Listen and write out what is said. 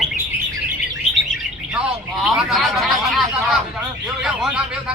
น้องหมอ ใช่ใช่ใช่ใช่ เดี๋ยวเดี๋ยวเดี๋ยว